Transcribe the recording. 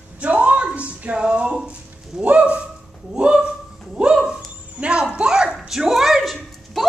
Dogs go woof, woof, woof. Now bark, George, bark.